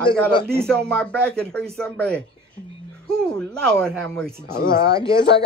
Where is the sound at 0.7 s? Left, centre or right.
Centre.